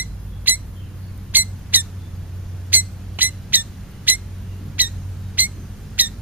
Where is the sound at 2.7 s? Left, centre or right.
Right.